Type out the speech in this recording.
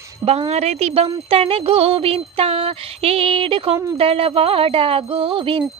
பாரதி பம்தன கோவிந்தா, ஏடு கொண்டளவாடா கோவிந்தா.